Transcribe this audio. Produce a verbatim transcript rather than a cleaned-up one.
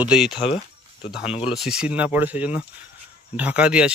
রোদে দিতে হবে। তো ধানগুলো শিশির না পড়ে সেই জন্য ঢাকা দিয়ে।